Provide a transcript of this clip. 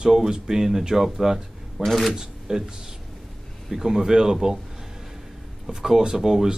It's always been a job that whenever it's become available, of course I've always